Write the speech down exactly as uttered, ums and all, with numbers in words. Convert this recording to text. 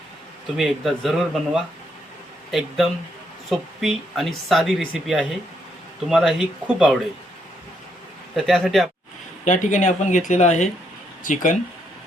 तुम्ही एकदा जरूर बनवा. एकदम सोपी आणि साधी रेसिपी आहे, तुम्हाला ही खूप आवडेल. तर त्यासाठी आप- या ठिकाणी आपण घेतलेलं आहे चिकन.